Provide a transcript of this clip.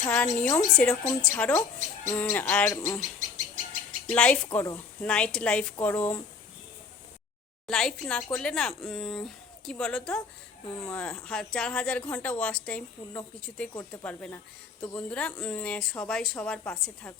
ছাড়ার নিয়ম সেরকম ছাড়ো, আর লাইভ করো, নাইট লাইভ করো। লাইভ না করলে না কি বলো তো, 4000 ঘন্টা ওয়াচ টাইম পূর্ণ কিছুতেই করতে পারবে না। তো বন্ধুরা, সবাই সবার পাশে থাকো।